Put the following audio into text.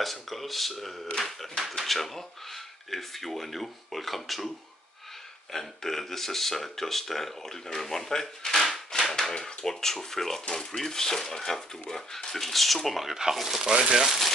Guys and girls at the channel. If you are new, welcome too. And this is just an ordinary Monday. And I want to fill up my reef, so I have to do a little supermarket house to buy here.